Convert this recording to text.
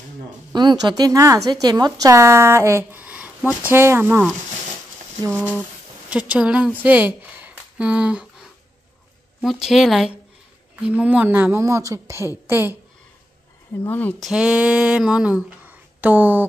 Ừ, cho tin ha sẽ chế mất cha ê mất che à mà dù chơi chơi lên sẽ ừ mất che lại thì mất mất nào mất mất chơi phải tê mất nửa che mất nửa tô.